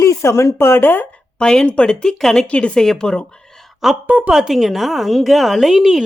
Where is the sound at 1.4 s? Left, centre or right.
Left.